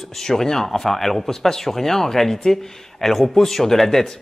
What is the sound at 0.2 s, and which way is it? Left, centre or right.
A man's voice, centre.